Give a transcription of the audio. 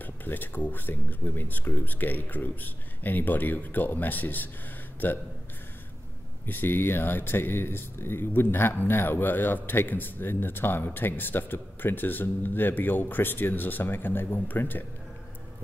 Political things, women's groups, gay groups, anybody who's got a message that, you see, you know, it wouldn't happen now, but I've taken, in the time, I've taken stuff to printers and there'll be old Christians or something and they won't print it.